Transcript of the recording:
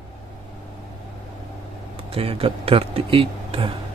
Okay, I got 38.